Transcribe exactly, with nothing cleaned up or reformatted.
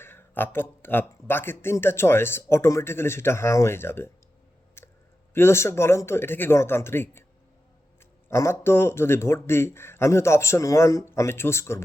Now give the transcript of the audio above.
আর বাকি তিনটা choice automatically সেটা হ্যাঁ হয়ে যাবে। প্রিয় দর্শক, বলেন তো, এটা কি গণতান্ত্রিক? আমার তো যদি ভোট দিই, আমি হয়তো অপশন ওয়ান আমি চুজ করব।